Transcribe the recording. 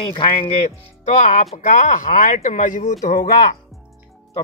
नहीं खाएंगे तो आपका हार्ट मजबूत होगा। तो।